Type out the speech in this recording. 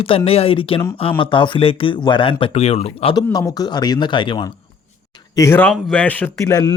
തന്നെയായിരിക്കണം ആ മതാഫിലേക്ക് വരാൻ പറ്റുകയുള്ളൂ. അതും നമുക്ക് അറിയുന്ന കാര്യമാണ്. ഇഹ്റാം വേഷത്തിലല്ല